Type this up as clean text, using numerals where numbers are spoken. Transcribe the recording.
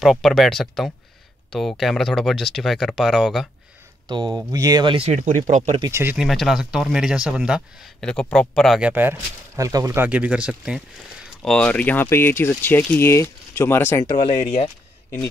Proper बैठ सकता हूँ। तो कैमरा थोड़ा बहुत जस्टिफाई कर पा रहा होगा। तो ये वाली सीट पूरी प्रॉपर पीछे जितनी मैं चला सकता हूँ, और मेरे जैसा बंदा ये देखो प्रॉपर आ गया पैर, हल्का फुल्का आगे भी कर सकते हैं। और यहाँ पे ये चीज़ अच्छी है कि ये जो हमारा सेंटर वाला एरिया है ये।